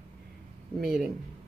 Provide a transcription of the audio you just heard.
Miren.